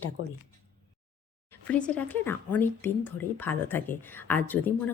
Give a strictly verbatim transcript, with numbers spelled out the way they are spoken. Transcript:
করি। ফ্রিজে রাখলে না অনেক দিন ধরেই ভালো থাকে। আর যদি মনে